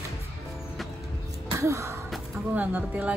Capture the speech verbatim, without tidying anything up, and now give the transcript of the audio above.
Aduh, aku nggak ngerti lagi.